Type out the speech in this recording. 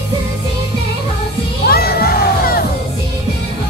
してほしい。